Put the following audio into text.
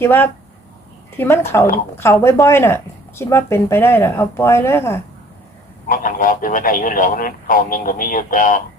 ที่ว่าที่มันเขาบ่อยๆน่ะ คิดว่าเป็นไปได้น่ะเอาปล่อยเลยค่ะ มันหันก็เป็นไปได้อยู่แล้วมันเข้าหนึ่งก็มีอยู่แต่